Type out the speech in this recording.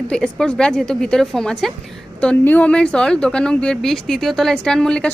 কিন্তু sports bra, যেহেতু ভিতরে ফোম আছে। তো new women's world, দোকান নং 2-20, তৃতীয় তলা, ইস্টার্ন মল্লিকা।